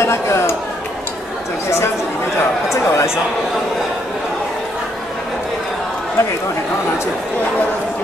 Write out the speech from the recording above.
那个整个箱子里面就好，这个我来收。那个也都很拿去。